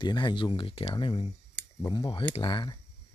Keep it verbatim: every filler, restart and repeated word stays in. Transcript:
Tiến hành dùng cái kéo này mình bấm bỏ hết lá này.